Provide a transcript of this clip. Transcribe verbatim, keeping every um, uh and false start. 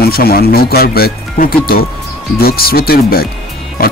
সমান নৌকার বেগ প্রকৃত যোগ স্রোতের বেগ।